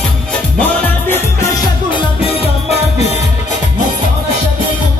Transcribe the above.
مانند بنفشه گل ندیدم مردی، مستانه شبی.